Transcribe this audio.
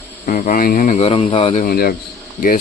પાણી છે ને ગરમ થવા દે, હું જરાક ગેસ.